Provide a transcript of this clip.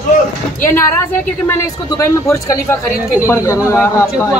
ये नाराज है क्योंकि मैंने इसको दुबई में बुर्ज खलीफा खरीद के नहीं दिया।